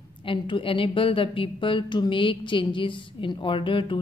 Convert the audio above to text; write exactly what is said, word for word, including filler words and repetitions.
and to enable the people to make changes in order to.